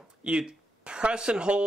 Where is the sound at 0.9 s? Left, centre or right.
Right.